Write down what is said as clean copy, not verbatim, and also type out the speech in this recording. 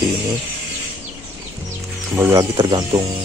Ini kembali lagi tergantung.